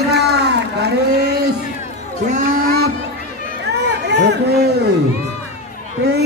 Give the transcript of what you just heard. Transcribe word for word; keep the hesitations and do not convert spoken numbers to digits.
Garis siap. Oke.